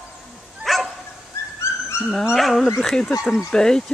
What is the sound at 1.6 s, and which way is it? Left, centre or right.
Dog, left.